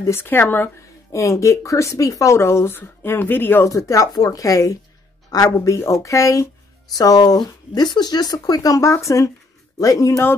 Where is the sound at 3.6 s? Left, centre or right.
Left.